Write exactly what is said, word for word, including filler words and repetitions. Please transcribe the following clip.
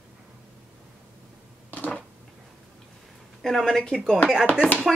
And I'm gonna keep going. At this point,